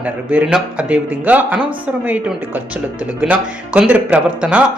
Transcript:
నెరవేరును. అదేవిధంగా అనవసరమైనటువంటి ఖర్చులు తొలగున. కొందరి ప్రవర్తన